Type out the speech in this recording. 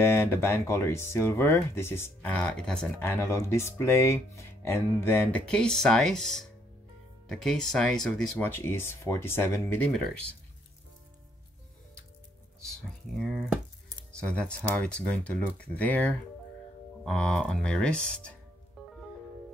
Then the band color is silver. This is it has an analog display, and then the case size of this watch is 47 millimeters. So here, so that's how it's going to look there on my wrist.